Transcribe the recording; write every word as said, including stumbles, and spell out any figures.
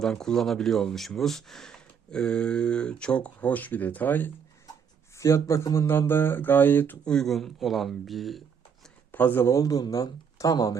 Kullanabiliyor olmuşumuz. Ee, çok hoş bir detay. Fiyat bakımından da gayet uygun olan bir puzzle olduğundan tamamen.